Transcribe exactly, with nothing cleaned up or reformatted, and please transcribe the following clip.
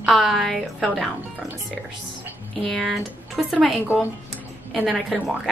I fell down from the stairs and twisted my ankle, and then I couldn't walk.